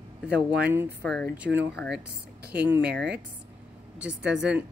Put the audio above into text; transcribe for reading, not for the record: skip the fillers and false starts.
The one for Juno Hearts, King Merits, just doesn't